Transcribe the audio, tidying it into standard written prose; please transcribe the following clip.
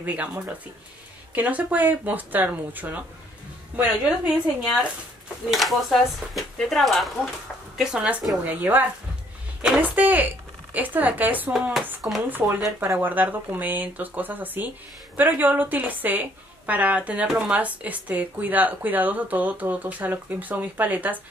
Digámoslo así, que no se puede mostrar mucho, ¿no? Bueno, yo les voy a enseñar mis cosas de trabajo, que son las que voy a llevar. En este de acá es como un folder para guardar documentos, cosas así, pero yo lo utilicé para tenerlo más cuidadoso todo, o sea, lo que son mis paletas.